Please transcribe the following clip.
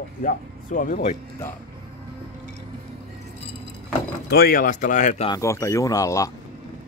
Ja Suomi voittaa. Toijalasta lähdetään kohta junalla.